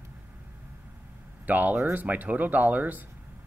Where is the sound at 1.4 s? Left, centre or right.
Right.